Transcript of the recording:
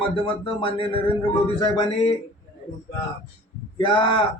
माध्यमातून माननीय नरेंद्र मोदी साहेबांनी या.